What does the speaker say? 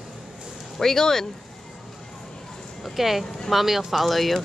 Where are you going? Okay, Mommy will follow you.